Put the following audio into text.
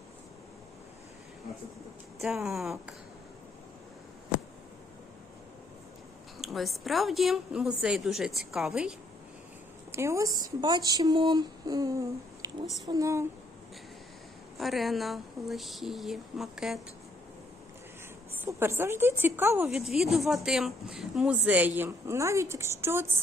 Так. Ось справді музей дуже цікавий. І ось бачимо, ось вона, арена Лехії, макет. Супер, завжди цікаво відвідувати музеї, навіть якщо це.